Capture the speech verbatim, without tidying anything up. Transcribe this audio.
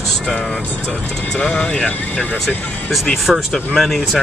Just, uh, da, da, da, da, yeah, here we go. See, this is the first of many. It's